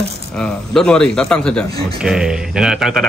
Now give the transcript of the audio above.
Don't worry, datang saja. Okey, jangan datang tak ada.